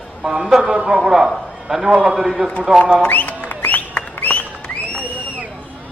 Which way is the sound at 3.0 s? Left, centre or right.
Left.